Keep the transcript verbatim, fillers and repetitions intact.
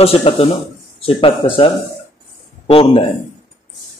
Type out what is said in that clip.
Sifat no? Sifat kesempurnaan.